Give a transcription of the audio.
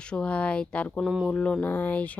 অসহায়, তার কোনো মূল্য নাই।